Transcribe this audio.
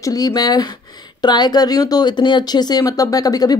Actually मैं try कर रही हूँ तो इतने अच्छे से, मतलब मैं कभी कभी।